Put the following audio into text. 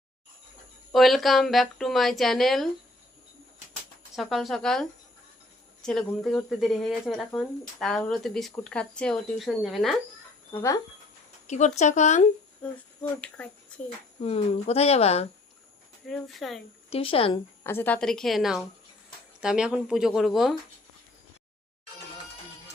Welcome back to my channel. সকাল সকাল ছেলে ঘুম থেকে উঠতে দেরি হয়ে গেছে এখন, তাড়াহুড়োতে বিস্কুট খাচ্ছে, ও টিউশন যাবে না। বাবা কি করছে এখন? বিস্কুট খাচ্ছি। কোথায় যাবা? টিউশন। টিউশন? আচ্ছা তাড়াতাড়ি খেয়ে নাও। তো আমি এখন পুজো করব।